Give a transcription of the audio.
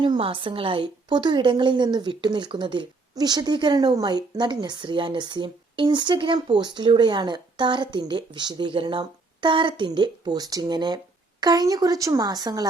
മാസങ്ങളായി പൊതു ഇടങ്ങളിൽ നിന്ന് വിട്ടുനിൽക്കുന്നതിൽ വിശദീകരണവുമായി നടി നസ്രിയ നസീം. ഇൻസ്റ്റഗ്രാം പോസ്റ്റിലൂടെയാണ് താരത്തിന്റെ വിശദീകരണം. താരത്തിന്റെ പോസ്റ്റിങ്ങനെ: കഴിഞ്ഞ കുറച്ചു മാസങ്ങളായി.